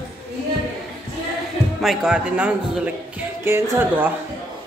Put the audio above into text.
My God, དེ་ནང་འཛུལ་ལ་སྐྱེན་ཚ་འདུག་ཨ།